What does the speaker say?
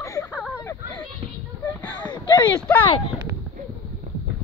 Give me his tie.